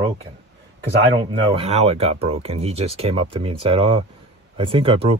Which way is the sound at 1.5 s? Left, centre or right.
Centre.